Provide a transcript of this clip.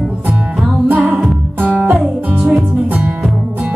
How my baby treats me.